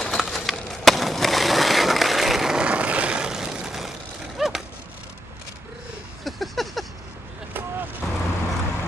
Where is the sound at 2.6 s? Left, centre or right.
Right; by 3.9 s centre.